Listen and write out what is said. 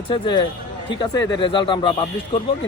যে ঠিক আছে, এদের রেজাল্ট আমরা পাবলিশ করব।